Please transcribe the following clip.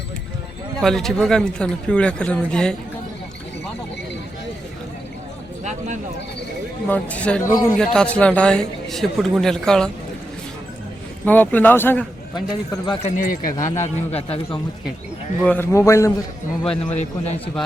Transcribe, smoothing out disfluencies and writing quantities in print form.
Quality बघा मित्रांनो, पिवळ्या कलरमध्ये आहे. मागची साईड बघून घ्या, टाचलांड आहे, शेपूट गुंड्याला काळा. भाऊ, आपलं नाव सांगा. पंढरी प्रभाकर निळेकर, राहणार निवघा, तालुका मुदखेड. बर, mobile number? Mobile number 79.